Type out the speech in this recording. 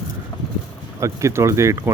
ಅಕ್ಕಿ ತೊಳೆದು ಇಟ್ಕೊಂಡು.